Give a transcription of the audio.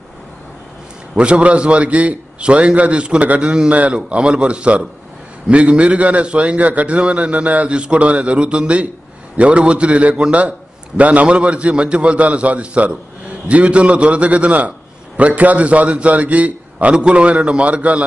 వృషభ రాశి వారికి స్వయంగా తీసుకున్న కఠిన నిర్ణయాలు అమలు పరుస్తారు. మీకు మీరుగానే స్వయంగా కఠినమైన నిర్ణయాలు తీసుకోవడం అనేది జరుగుతుంది. ఎవరి ఒత్తిడి లేకుండా దాన్ని అమలుపరిచి మంచి ఫలితాలను సాధిస్తారు. జీవితంలో త్వరితగతిన ప్రఖ్యాతి సాధించడానికి అనుకూలమైన మార్గాలను.